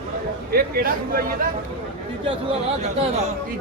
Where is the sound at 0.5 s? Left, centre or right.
Right.